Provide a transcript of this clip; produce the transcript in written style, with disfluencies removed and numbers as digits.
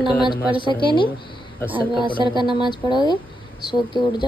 नमाज पढ़ सके नहीं, अब असर का नमाज पढ़ोगे, सो के उठ जाओ।